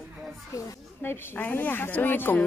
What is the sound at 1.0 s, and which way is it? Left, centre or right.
A woman's voice, left.